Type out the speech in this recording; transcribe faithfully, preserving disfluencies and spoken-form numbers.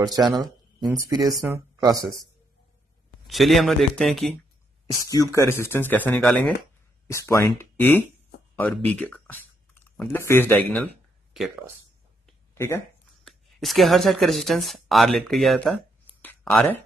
Channel Inspirational Classes. चलिए हम लोग देखते हैं कि इस ट्यूब का रेसिस्टेंस कैसे निकालेंगे इस पॉइंट ए और बी के क्रॉस, मतलब फेस डायगोनल के क्रॉस। ठीक है, इसके हर साइड का resistance are let किया जाता है, आर है।